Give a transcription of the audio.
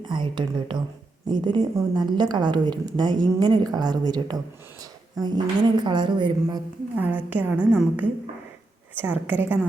ആയിട്ടുണ്ട് കേട്ടോ. ഇതൊരു നല്ല കളറ് വരും. ഇതാ ഇങ്ങനെ ഒരു കളറ് വരും കേട്ടോ. ഇങ്ങനെ ഒരു കളറ് വരുമ്പോഴൊക്കെയാണ് നമുക്ക് ശർക്കരയൊക്കെ.